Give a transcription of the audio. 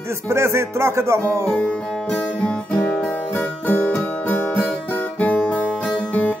Desprezo em troca do amor.